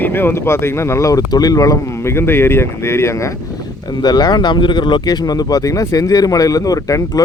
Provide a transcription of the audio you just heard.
வந்து பார்த்தீங்கன்னா நல்ல ஒரு தொழில் வளம் மிகுந்த ஏரியாங்க இந்த ஏரியாங்க. இந்த லேண்ட் அமைஞ்சிருக்கிற லொக்கேஷன் வந்து பார்த்தீங்கன்னா செஞ்சேரி மலையிலேருந்து ஒரு 10 கிலோமீட்டர்.